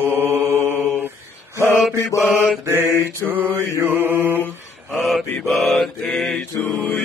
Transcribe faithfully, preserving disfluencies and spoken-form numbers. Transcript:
Happy birthday to you. Happy birthday to